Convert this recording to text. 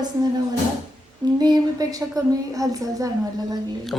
ना मला नेहमीपेक्षा कमी हालचाल जाणवायला लागली.